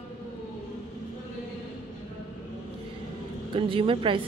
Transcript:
Consumer price.